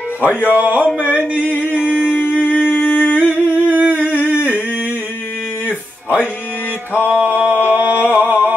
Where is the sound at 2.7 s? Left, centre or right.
Left.